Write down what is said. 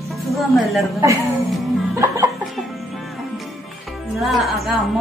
സുഖമാണോ എല്ലാവർക്കും? നിങ്ങളാ അമ്മ.